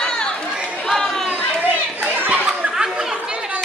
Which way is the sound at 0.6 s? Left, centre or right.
Right.